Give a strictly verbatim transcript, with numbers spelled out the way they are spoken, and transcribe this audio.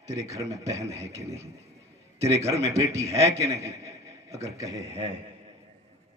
तेरे घर में बहन है कि नहीं, तेरे घर में बेटी है कि नहीं? अगर कहे है।